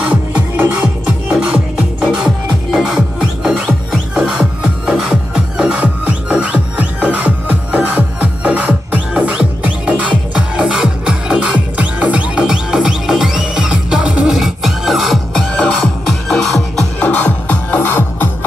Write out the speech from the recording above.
Start music.